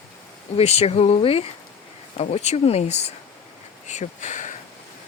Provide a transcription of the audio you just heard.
Вище голови, а очі вниз, щоб.